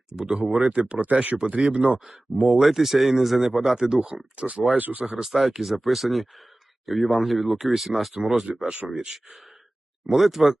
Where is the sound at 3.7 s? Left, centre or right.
Centre.